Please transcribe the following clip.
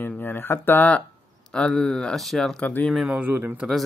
يعني حتى الأشياء القديمة موجودة مثل.